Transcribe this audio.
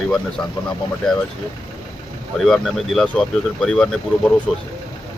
પરિવારને સાંત્વના આપવા માટે આવ્યા છીએ. પરિવારને અમે દિલાસો આપ્યો છે અને પરિવારને પૂરો ભરોસો છે.